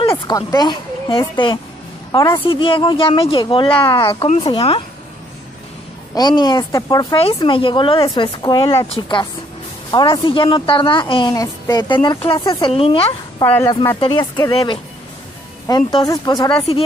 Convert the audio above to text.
Les conté, ahora sí Diego ya me llegó la, ¿cómo se llama? Por Face me llegó lo de su escuela, chicas. Ahora sí ya no tarda en tener clases en línea para las materias que debe. Entonces, pues ahora sí.